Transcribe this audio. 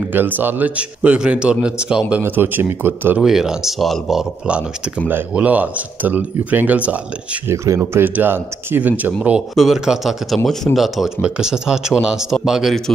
ገልጻለች። በዩክሬን ጦርነት እስካሁን በመቶዎች የሚቆጠሩ የኢራን ሰው አልባ አውሮፕላኖች ጥቅም ላይ ውለዋል ስትል ዩክሬን ገልጻለች። የዩክሬኑ ፕሬዚዳንት ኪቭን ጨምሮ በበርካታ ከተሞች ፍንዳታዎች መከሰታቸውን አንስተው በሀገሪቱ